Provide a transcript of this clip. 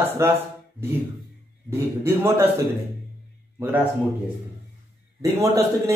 रास रास ढीग ढीग ढीग मोठा असतो की नाही? मग रास मोठी असते. ढीग मोठा असतो की नाही?